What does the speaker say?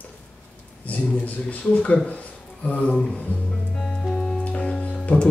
Зимняя зарисовка. По